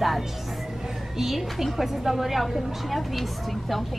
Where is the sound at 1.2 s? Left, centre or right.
Centre.